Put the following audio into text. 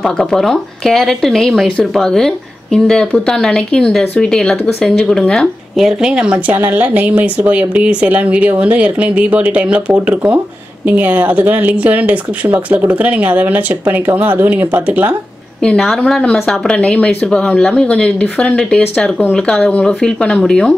பார்க்க போகிறோம். கேரட்டு நெய் மைசூர் பாகு. இந்த புத்தாண்டு அன்னைக்கு இந்த ஸ்வீட்டை எல்லாத்துக்கும் செஞ்சு கொடுங்க. ஏற்கனவே நம்ம சேனலில் நெய் மைசூர் பாகு எப்படி செய்யலாம் வீடியோ வந்து ஏற்கனவே தீபாவளி டைமில் போட்டிருக்கோம். நீங்கள் அதுக்கான லிங்க் வேணால் டிஸ்கிரிப்ஷன் பாக்ஸில் கொடுக்குறேன், நீங்கள் அதை வேணால் செக் பண்ணிக்கோங்க, அதுவும் நீங்கள் பார்த்துக்கலாம். இது நார்மலாக நம்ம சாப்பிட்ற நெய் மைசூர் பாகம் இல்லாமல் கொஞ்சம் டிஃப்ரெண்ட் டேஸ்ட்டாக இருக்கும் உங்களுக்கு, அதை உங்களுக்கு ஃபீல் பண்ண முடியும்.